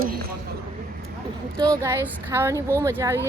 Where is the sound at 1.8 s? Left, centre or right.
Centre.